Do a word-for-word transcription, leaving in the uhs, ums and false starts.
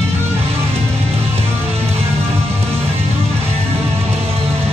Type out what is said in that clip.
(no speech)